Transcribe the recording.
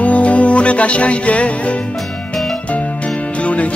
قشنگه. لونه.